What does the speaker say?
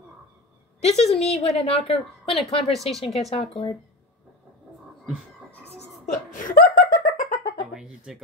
This is me when a conversation gets awkward. The way he took